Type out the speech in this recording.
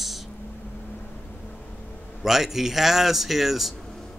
Right? He has his